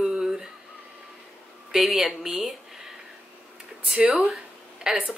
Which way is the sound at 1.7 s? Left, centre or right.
Centre.